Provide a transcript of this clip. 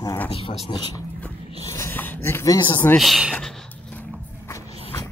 Ja, ich weiß nicht. Ich weiß es nicht.